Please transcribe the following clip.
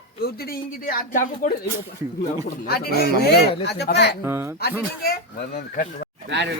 ಚಾಕು ಕೊಡಿ. ಒಂದೊಂದು ಕಟ್.